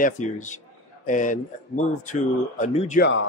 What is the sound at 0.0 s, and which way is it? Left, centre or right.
Speech, centre.